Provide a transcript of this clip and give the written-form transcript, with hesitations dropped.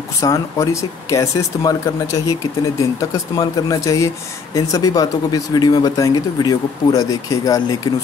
नुकसान और इसे कैसे इस्तेमाल करना चाहिए, कितने दिन तक इस्तेमाल करना चाहिए, इन सभी बातों को भी इस वीडियो में बताएंगे, तो वीडियो को पूरा देखिएगा। लेकिन।